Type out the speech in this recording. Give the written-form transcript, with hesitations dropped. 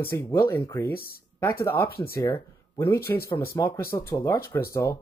Will increase. Back to the options here. When we change from a small crystal to a large crystal,